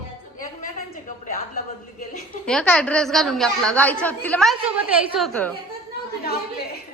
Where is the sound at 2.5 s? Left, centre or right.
Centre.